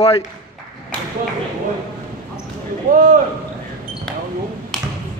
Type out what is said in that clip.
White.